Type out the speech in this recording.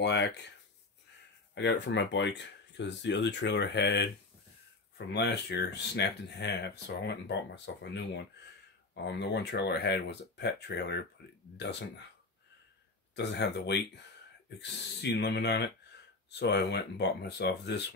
Black. I got it for my bike because the other trailer I had from last year snapped in half, so I went and bought myself a new one. The one trailer I had was a pet trailer, but it doesn't have the weight exceeding limit on it, so I went and bought myself this